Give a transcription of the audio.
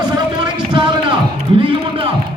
Morning സ്റ്റാറിന് ഇനിയുമുണ്ട്.